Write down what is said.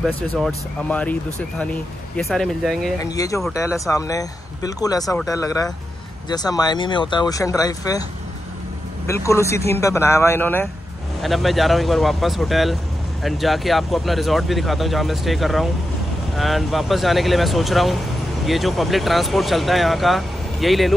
Best resorts, अमारी, दुसित थानी, ये सारे मिल जाएंगे। एंड ये जो होटल है सामने, बिल्कुल ऐसा होटल लग रहा है जैसा मायामी में होता है ओशन ड्राइव पे, बिल्कुल उसी थीम पे बनाया हुआ है इन्होंने। एंड अब मैं जा रहा हूँ एक बार वापस होटल एंड जाके आपको अपना रिजॉर्ट भी दिखाता हूँ जहाँ मैं स्टे कर रहा हूँ। एंड वापस जाने के लिए मैं सोच रहा हूँ ये जो पब्लिक ट्रांसपोर्ट चलता है यहाँ का, यही ले लूँ।